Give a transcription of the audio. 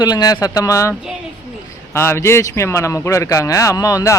சொல்லுங்க சத்தமா. விஜயலட்சுமி அம்மா நம்ம கூட இருக்காங்க. அம்மா வந்து